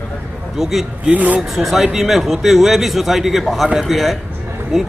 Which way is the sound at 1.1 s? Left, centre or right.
Right.